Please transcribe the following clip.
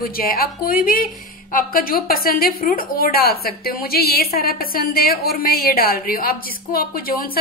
है। आप कोई भी आपका जो पसंद है फ्रूट वो डाल सकते हो। मुझे ये सारा पसंद है और मैं ये डाल रही हूँ। आप जिसको आपको जो सा।